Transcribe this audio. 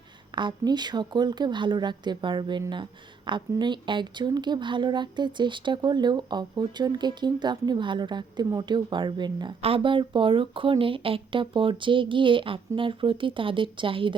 আপনি সকলকে ভালো রাখতে পারবেন না। আপনি একজনকে ভালো রাখতে চেষ্টা করলেও অপরজনকে কিন্তু আপনি ভালো রাখতে মোটেও পারবেন না। আবার পরক্ষণে একটা পর্যায়ে গিয়ে আপনার প্রতি তাদের চাহিদা।